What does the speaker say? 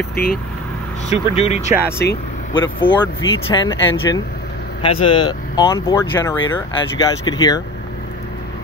50 Super Duty chassis with a Ford V10 engine, has a onboard generator, as you guys could hear.